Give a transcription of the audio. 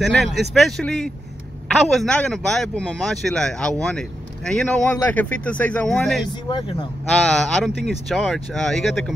And then especially, I was not gonna buy it, but my mom, she like, I want it. And you know, once like Jefita says I want it. Does the AC work or no? I don't think it's charged. You got the